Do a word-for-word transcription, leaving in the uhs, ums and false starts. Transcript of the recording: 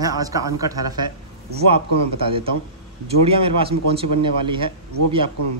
आज का अनकट हरफ है वो आपको मैं बता देता हूँ। जोड़ियाँ मेरे पास में कौन सी बनने वाली है वो भी आपको मैं।